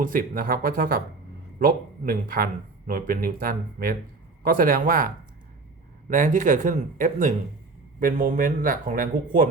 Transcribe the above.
ณ 10 นะครับ ก็เท่ากับลบ 1,000 หน่วยเป็นนิวตันเมตร ก็แสดงว่า แรงที่เกิดขึ้น F1 เป็นโมเมนต์ของแรงคู่ควบ